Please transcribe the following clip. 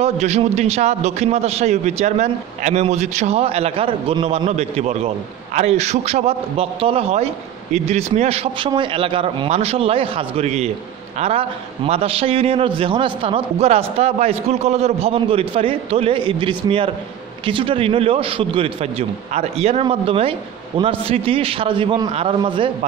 জসিমউদ্দিন শাহ, দক্ষিণ Madarsha UP chairman M A. Majid সহ এলাকার গণ্যমান্য ব্যক্তিবর্গ। আর এই শোকসভাত বক্তা অলে হয়, ইদ্রিস মিয়া সবসময় এলাকার মানুষর লাই হাজ গরি গিয়ে। আঁরা মাদার্শা ইউনিয়নর যে হনো স্থানত উগ্গা রাস্তা বা স্কুল কলেজর ভবন গরিত ফারি, তইলে ইদ্রিস মিয়ার কিছুটা ঋণ অইলেও শোধ গরিত ফাইজ্জুম। আর ইয়ানর মাধ্যমে ওনার স্মৃতি সারা জীবন আঁরার মাঝে।